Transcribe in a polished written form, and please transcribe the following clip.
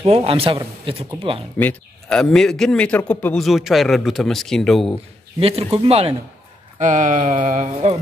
50 ብር ነው ሜትር ኩብ ማለት ነው። ግን ሜትር ኩብ ብዙዎቹ አይረዱትም። እስኪ እንደው ሜትር ኩብ ማለት ነው።